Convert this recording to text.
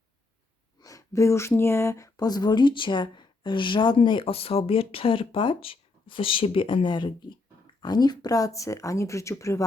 Wy już nie pozwolicie żadnej osobie czerpać ze siebie energii. Ani w pracy, ani w życiu prywatnym.